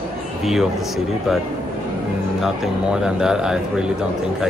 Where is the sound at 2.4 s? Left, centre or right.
Centre.